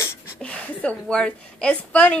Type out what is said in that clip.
It's the worst. It's funny.